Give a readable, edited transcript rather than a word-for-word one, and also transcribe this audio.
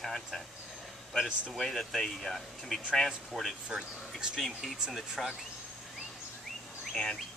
Content. But it's the way that they can be transported for extreme heats in the truck and